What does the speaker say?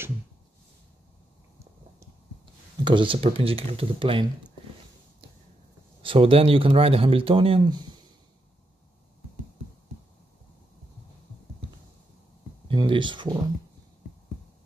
Because it's a perpendicular to the plane. So then you can write a Hamiltonian in this form.